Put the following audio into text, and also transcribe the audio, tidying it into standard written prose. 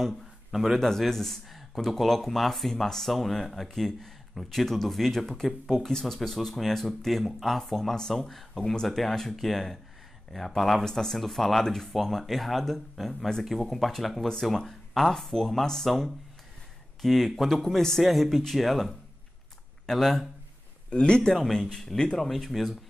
Na maioria das vezes, quando eu coloco uma afirmação, né, aqui no título do vídeo, é porque pouquíssimas pessoas conhecem o termo aformação. Algumas até acham que a palavra está sendo falada de forma errada, né? Mas aqui eu vou compartilhar com você uma aformação que, quando eu comecei a repetir ela, ela literalmente, literalmente mesmo,